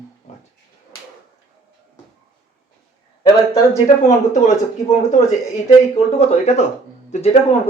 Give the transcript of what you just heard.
আচ্ছা। এবার তারা যেটা প্রমাণ করতে বলেছে, কি প্রমাণ করতে বলেছে? এটা ইকুয়াল টু কত? এটা তো যেটা প্রমাণ।